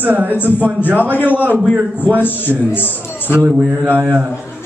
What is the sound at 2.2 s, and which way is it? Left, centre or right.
A man's voice, left.